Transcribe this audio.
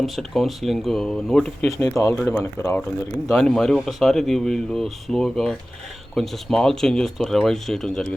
EAMCET counselling notification అయితే already మనకు రావడం జరిగింది. దాన్ని మరి ఒకసారి ఇది వీళ్ళు స్లోగా కొంచెం స్మాల్ చేంజెస్తో రివైజ్ చేయడం జరిగింది.